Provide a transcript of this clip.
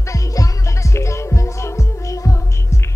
Been down for too long.